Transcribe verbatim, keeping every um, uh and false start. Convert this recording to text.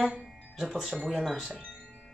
Że potrzebuje naszej.